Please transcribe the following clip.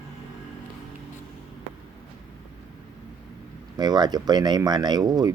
ไม่ว่าจะไปไหนมาไหนโอ้ย